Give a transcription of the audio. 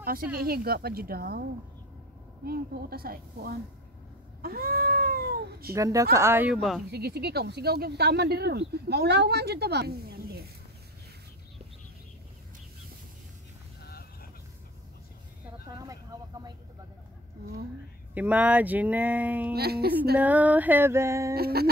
Oh, sige, higa pa jud daw. Tuo ta sa kuan. Ganda kaayo ba? Sige, sige, ka sigaw gyud taman diri ron. Maulawan jud ta ba? Hindi. Sarap sana may kahawak kamay dito ba? Imagining no heaven.